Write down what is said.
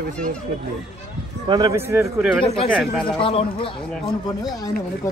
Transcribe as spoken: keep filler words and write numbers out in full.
बिस मिनट कुर्ने, पन्ध्र बिस मिनट कुर्यो भने पक्कै हामी पाला आउँछ। आउनु आउनु पर्ने हो, आएन भने।